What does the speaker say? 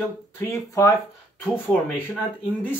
3-5-2 formation, and in this